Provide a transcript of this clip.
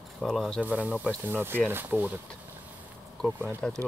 Palaa sen verran nopeasti nuo pienet puut, että koko ajan täytyy.